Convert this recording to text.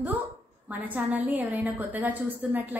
మన ఛానల్ని ఎవరైనా కొత్తగా చూస్తున్నట్లయితే